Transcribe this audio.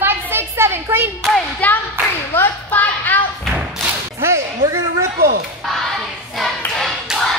5, 6, 7, clean, 1, down, 3, look, 5, out. Hey, we're gonna ripple. 5, 7, 8, 1.